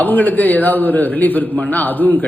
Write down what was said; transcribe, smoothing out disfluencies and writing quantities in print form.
அவங்களுக்கு ஏதாவது ஒரு ரிலீஃப் இருக்குமான்னா அதுவும்.